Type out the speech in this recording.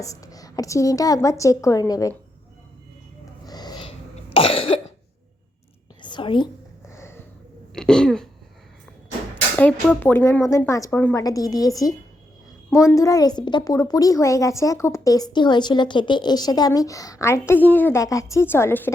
আর চিনিটা একবার চেক করে নেবেন। সরি, এই পুরো পরিমাণ মতন পাঁচফোড়ন বাটা দিয়ে দিয়েছি। বন্ধুরা, রেসিপিটা পুরোপুরি হয়ে গেছে, খুব টেস্টি হয়েছিল খেতে। এর সাথে আমি আরেকটা জিনিসও দেখাচ্ছি, চলো সেটা।